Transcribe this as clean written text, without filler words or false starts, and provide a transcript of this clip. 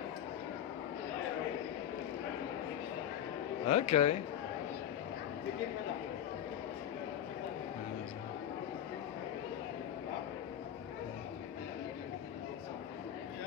Okay.